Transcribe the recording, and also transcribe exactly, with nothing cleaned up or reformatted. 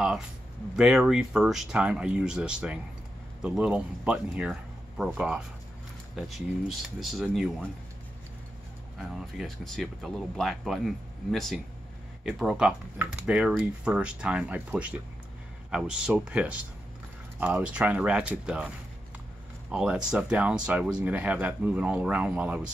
Uh, very first time I used this thing, the little button here broke off that you use. This is a new one. I don't know if you guys can see it, but the little black button missing. It broke off the very first time I pushed it. I was so pissed. Uh, I was trying to ratchet the, all that stuff down, so I wasn't gonna have that moving all around while I was